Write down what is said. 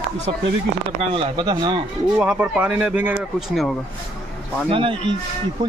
ये सब फेविक्विक से चिपकाने वाला है, पता है ना? वो वहाँ पर पानी नहीं भीगेगा, कुछ नहीं होगा। पानी नहीं, नहीं।